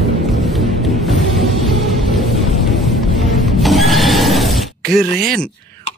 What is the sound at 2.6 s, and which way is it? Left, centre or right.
Music, centre.